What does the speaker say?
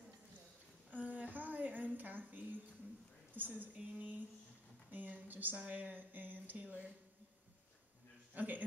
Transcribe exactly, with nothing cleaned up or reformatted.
Uh, hi, I'm Kathy. This is Amy and Josiah and Taylor. Okay.